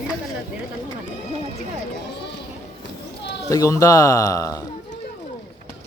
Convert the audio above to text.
내려달라 내려달라 하면 안 돼. 형아 찍어야 돼. 알았어? 저기 온다.